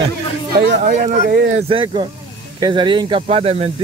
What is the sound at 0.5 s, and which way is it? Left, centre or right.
Speech, right.